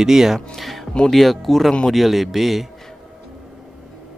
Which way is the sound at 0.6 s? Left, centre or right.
Centre.